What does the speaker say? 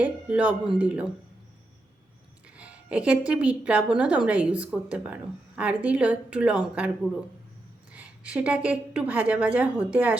লবণ দিল। এক্ষেত্রে বিট লবণও তোমরা ইউজ করতে পারো। আর দিল একটু লঙ্কার গুঁড়ো। সেটাকে একটু ভাজা ভাজা হতে।